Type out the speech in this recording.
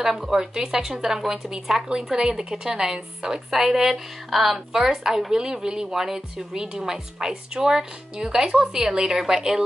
Or three sections that I'm going to be tackling today in the kitchen. I am so excited. First, I really, really wanted to redo my spice drawer. You guys will see it later, but it